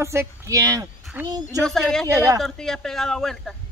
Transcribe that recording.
No sé quién. ¿Y no sabías que la tortilla pegaba vuelta?